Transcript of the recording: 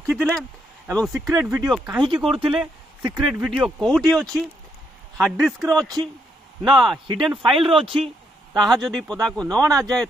ରଖିଥିଲେ ଏବଂ secret video କାହିଁକି କରୁଥିଲେ, ସିକ୍ରେଟ୍ ଭିଡ଼ିଓ କେଉଁଠି ଅଛି, ହାର୍ଡ ଡିସ୍କରେ ଅଛି ନା ହିଡେନ୍ ଫାଇଲ୍ରେ ଅଛି, ତାହା ଯଦି ପଦାକୁ ନ ଅଣାଯାଏ।